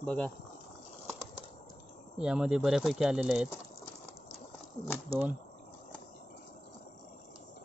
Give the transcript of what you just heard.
बघा, यामध्ये बऱ्यापैकी आलेले आहेत. एक, दोन.